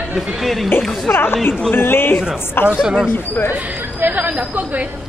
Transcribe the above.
De verkering, Jezus is alleen gekomen voor Israël. Luister, luister.